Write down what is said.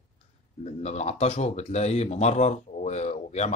لما بنعطشه بتلاقيه ممرر وبيعمل.